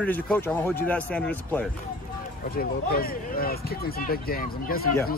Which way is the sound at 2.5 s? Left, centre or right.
Left.